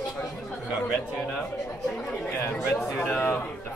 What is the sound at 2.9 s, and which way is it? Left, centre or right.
Speech, left.